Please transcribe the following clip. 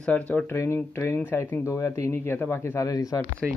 Research और training से I think 2 या 3 ही किया था, बाकी सारे रिसर्च से ही।